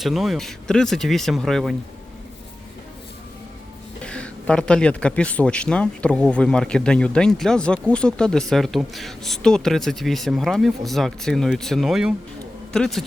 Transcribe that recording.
Ціною 38 гривень. Тарталетка пісочна торгової марки «День у день» для закусок та десерту 138 грамів за акційною ціною.